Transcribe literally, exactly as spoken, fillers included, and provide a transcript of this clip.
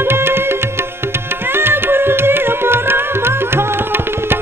એ ગુરુજી અમારા.